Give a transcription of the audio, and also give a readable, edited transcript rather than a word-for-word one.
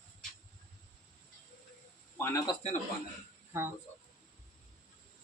पाण्यात असते ना, पाण्यात. हा.